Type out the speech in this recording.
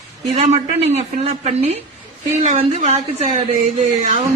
இதை மட்டும் நீங்க ஃபில்அப் பண்ணி கீழே வந்து வாக்குச்சாவடி இது அவங்க.